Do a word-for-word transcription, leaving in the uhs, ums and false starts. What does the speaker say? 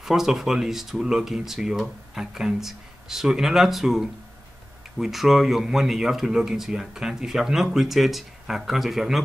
First of all is to log into your account. So in order to withdraw your money, you have to log into your account. If you have not created account, if you have not